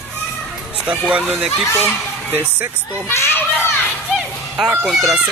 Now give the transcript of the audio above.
Está jugando un equipo de sexto A contra